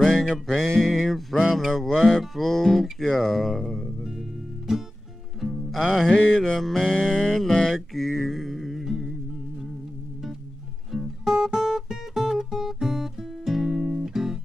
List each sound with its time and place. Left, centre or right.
0.6 s music: centre
4.0 s music: centre
6.1 s mantra: left
6.6 s music: centre
10.9 s guitar: centre